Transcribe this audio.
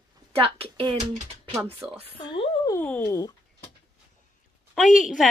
Duck in plum sauce. Ooh. I eat